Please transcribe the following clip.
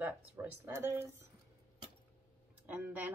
That's Royce Leathers. And then